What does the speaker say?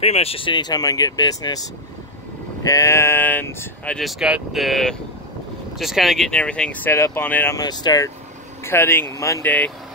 Pretty much just anytime I can get business. And I just got just kind of getting everything set up on it. I'm going to start cutting Monday.